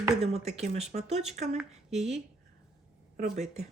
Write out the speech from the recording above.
Будемо такими шматочками її робити.